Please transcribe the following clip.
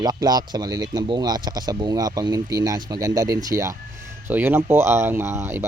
Bulaklak, sa maliliit na bunga at saka sa bunga pang maintenance, maganda din siya. So yun lang po ang maiba.